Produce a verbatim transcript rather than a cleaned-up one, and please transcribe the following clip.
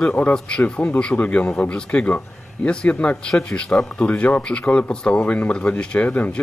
Oraz przy Funduszu Regionu Wałbrzyskiego. Jest jednak trzeci sztab, który działa przy Szkole Podstawowej numer dwadzieścia jeden.